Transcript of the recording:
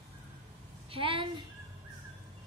Hen.